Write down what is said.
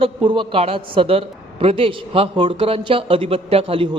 पूर्व काळात सदर प्रदेश हा होळकरांच्या अधिपत्याखाली होता.